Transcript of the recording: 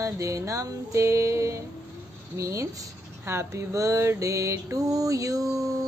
Dinam Te means happy birthday to you.